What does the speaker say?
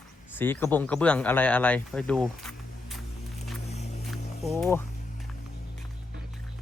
สีกระบงกระเบื้องอะไรอะไรไปดู โอ้